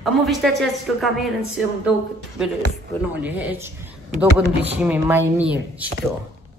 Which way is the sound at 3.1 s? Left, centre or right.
Centre.